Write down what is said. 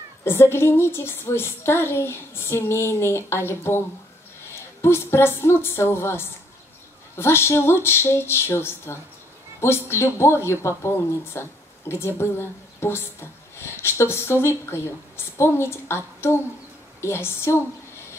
Загляните в свой старый семейный альбом. Пусть проснутся у вас ваши лучшие чувства. Пусть любовью пополнится, где было пусто, чтоб с улыбкою вспомнить о том и о сём.